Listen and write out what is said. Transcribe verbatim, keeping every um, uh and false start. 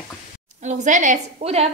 الغزالات. ودابا.